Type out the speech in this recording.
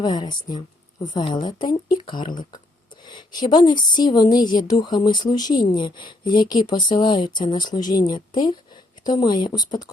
Вересня. Велетень і карлик. Хіба не всі вони є духами служіння, які посилаються на служіння тих, хто має успадкування?